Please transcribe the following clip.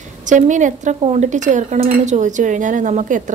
ചെമ്മീൻ എത്ര ക്വാണ്ടിറ്റി ചേർക്കണമെന്ന് ചോദിച്ചു കഴിഞ്ഞാൽ നമുക്ക് എത്ര